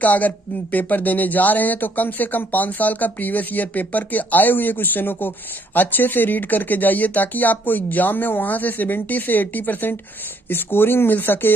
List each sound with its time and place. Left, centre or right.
0.0 s speech: left